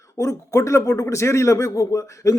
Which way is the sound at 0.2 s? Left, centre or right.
Left.